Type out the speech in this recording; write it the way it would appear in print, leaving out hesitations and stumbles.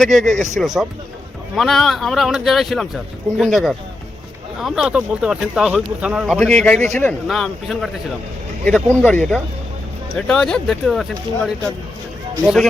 থেকে এসেছিল সব? মানে আমরা অনেক জায়গায় ছিলাম স্যার। কোন কোন জায়গার? আমরা অত বলতে পারছি না, তাও হরিপুর থানার। আপনি কি এই গাড়িতে ছিলেন? না, আমি পিছন গাড়িতে ছিলাম। এটা কোন গাড়ি এটা? এটা যে দেখতে পাচ্ছেন কোন গাড়িটা। কতজন?